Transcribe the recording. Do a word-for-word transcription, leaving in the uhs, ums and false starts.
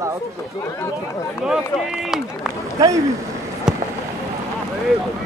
David.